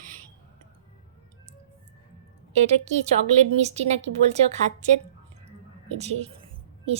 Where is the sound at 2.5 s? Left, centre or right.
Centre.